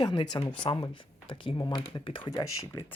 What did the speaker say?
Витягнеться, ну, в самий такий момент непідходящий для